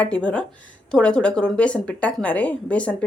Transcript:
वाटी भरून थोडं थोडं करून बेसन पीठ टाकणार आहे. बेसन पीठ.